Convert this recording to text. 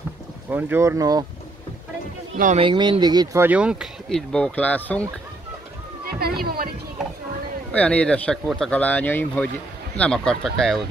Buongiorno! Na, még mindig itt vagyunk, itt bóklászunk. Olyan édesek voltak a lányaim, hogy nem akartak elhozni.